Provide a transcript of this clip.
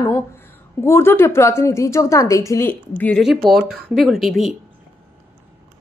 ଗୁର୍ଦୁଟି ପ୍ରତିନିଧି ଯୋଗଦାନ ଦେଇଥିଲେ। Bureau report, Bigul TV.